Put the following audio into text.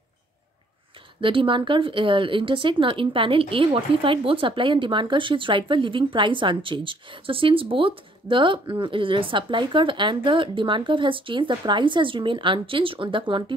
The demand curve intersect. Now in panel A, what we find, both supply and demand curve shifts rightward, leaving price unchanged. So since both the supply curve and the demand curve has changed, the price has remained unchanged on the quantity.